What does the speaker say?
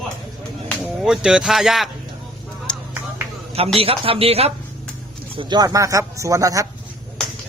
โอ้ยเจอท่ายาก ทำดีครับทำดีครับ สุดยอดมากครับ สุวรรณทัศน์